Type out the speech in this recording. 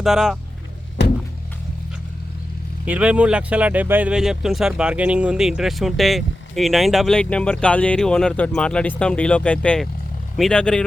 ధర 23,75,000 చెప్తుంది sir. Bargaining ఉంది. ఇంట్రెస్ట్ ఉంటే ఈ 988 నెంబర్ కాల్ చేయరి, ఓనర్ తోటి మాట్లాడిస్తాం. డీలోకి అయితే మీ దగ్గర.